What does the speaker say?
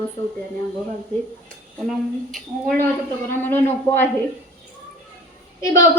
बसवते आणि आंघोळ घालते. पण आंघोळ नावाचा प्रकार आम्हाला नको आहे. ए बाबा.